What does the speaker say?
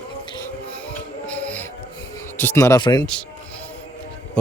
చూస్తున్నారా ఫ్రెండ్స్?